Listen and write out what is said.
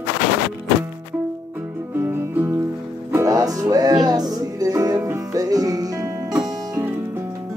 But I swear I see it every face.